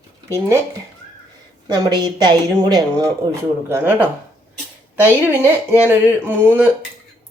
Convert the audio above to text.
പിന്നെ നമ്മുടെ ഈ തൈരും കൂടി അങ്ങ് ഒഴിച്ചു കൊടുക്കുകയാണ് കേട്ടോ. തൈര് പിന്നെ ഞാനൊരു 3